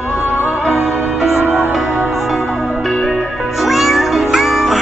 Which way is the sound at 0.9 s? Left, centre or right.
Centre.